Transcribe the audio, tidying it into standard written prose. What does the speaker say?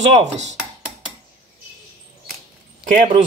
Os ovos. Quebra os